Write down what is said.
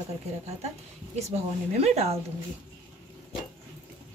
करके रखा था, इस भगोने में मैं डाल दूँगी।